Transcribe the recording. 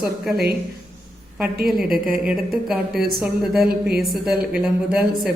சொற்களை பட்டியலிடுக. எடுத்துக்காட்டு: சொல்லுதல், பேசுதல், விளம்புதல்.